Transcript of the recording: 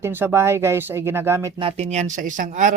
Sa bahay guys ay ginagamit natin yan sa isang araw.